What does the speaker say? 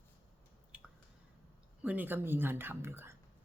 มื้อนี้ก็มีงานทำอยู่ค่ะ